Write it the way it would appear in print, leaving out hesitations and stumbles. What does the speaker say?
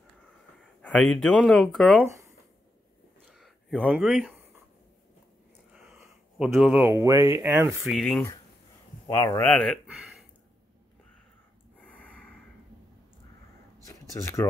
How you doing, little girl? You hungry? We'll do a little weigh and feeding while we're at it. Let's get this girl.